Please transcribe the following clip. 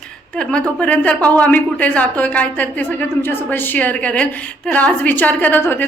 तर मग तोपर्यंत पाहू आम्ही कुठे जातोय काय, तर ते सगळं तुमच्यासोबत शेअर करेल. तर आज विचार करत होते.